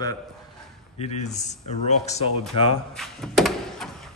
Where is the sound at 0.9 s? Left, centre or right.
Left.